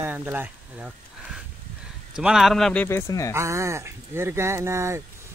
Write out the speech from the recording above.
சும்மா நார்மலாக அப்படியே பேசுங்க. இருக்கேன். என்ன?